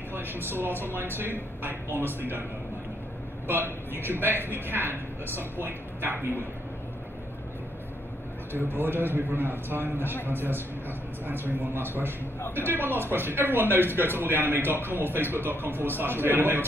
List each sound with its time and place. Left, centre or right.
0.1 s a man's voice: right
3.4 s a man's voice: right
8.5 s a man's voice: right
11.6 s a man's voice: right